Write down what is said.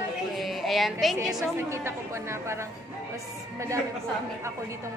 Okay, ayan. Thank you so much. Mas nakita ko po na parang mas madami po ako dito.